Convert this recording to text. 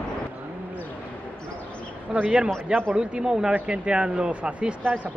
Bueno, Guillermo, ya por último, una vez que entran los fascistas,